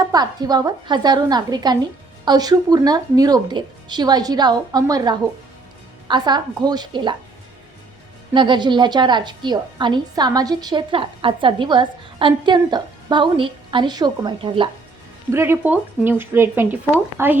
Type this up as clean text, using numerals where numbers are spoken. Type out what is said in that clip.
पार्थिवावर हजारो नागरिकांनी अश्रुपूर्ण निरोप देत "शिवाजीराव अमर राहो" असा घोष केला. नगर जिल्ह्याच्या राजकीय आणि सामाजिक क्षेत्रात आजचा दिवस अत्यंत भावनिक आणि शोकमय ठरला. Bureau report, News Today 24.